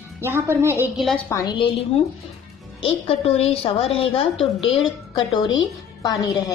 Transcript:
यहाँ पर मैं एक गिलास पानी ले ली हूँ। एक कटोरी सवा रहेगा तो 1.5 कटोरी पानी रहेगा।